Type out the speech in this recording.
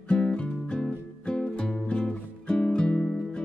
(no speech)